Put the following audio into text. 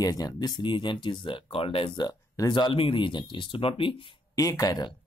This reagent is called as resolving reagent. It should not be achiral.